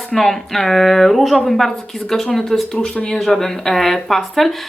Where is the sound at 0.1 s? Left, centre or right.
Centre.